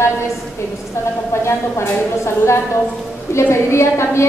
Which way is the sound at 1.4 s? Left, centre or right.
Left.